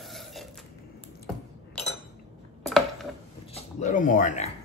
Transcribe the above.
Just a little more in there.